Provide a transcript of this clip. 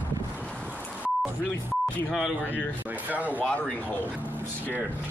It's really f***ing hot over here. I found a watering hole. I'm scared.